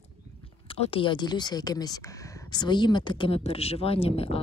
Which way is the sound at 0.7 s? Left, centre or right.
Centre.